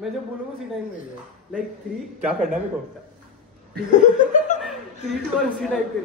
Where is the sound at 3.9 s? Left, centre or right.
Left.